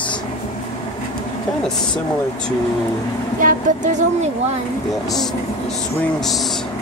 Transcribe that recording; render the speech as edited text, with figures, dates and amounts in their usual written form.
Kind of similar to... Yeah, but there's only one. Yes. Swings.